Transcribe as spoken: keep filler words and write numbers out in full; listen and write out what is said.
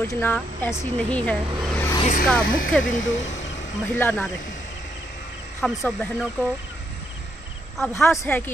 योजना ऐसी नहीं है जिसका मुख्य बिंदु महिला ना रही। हम सब बहनों को आभास है कि।